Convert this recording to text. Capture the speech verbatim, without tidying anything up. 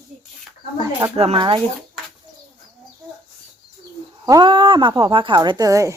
ไปเอาเกลือมาแล้วอยู่ โอ้มาพอผ้าขาวเลยเตย